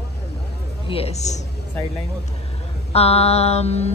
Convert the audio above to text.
Yes. Sideline.